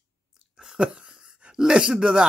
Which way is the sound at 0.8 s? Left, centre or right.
Right.